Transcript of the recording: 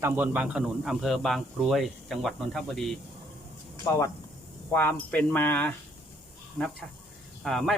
ตำบลบางขนุนอำเภอบางกรวย จังหวัดนนทบุรี ประวัติความเป็นมานะครับ ไม่